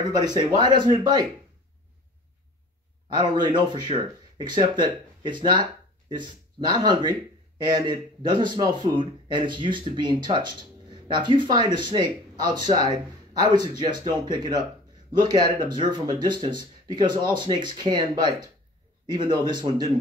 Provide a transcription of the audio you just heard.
Everybody say, why doesn't it bite? I don't really know for sure, except that it's not hungry, and it doesn't smell food, and it's used to being touched. Now, if you find a snake outside, I would suggest don't pick it up. Look at it and observe from a distance, because all snakes can bite, even though this one didn't.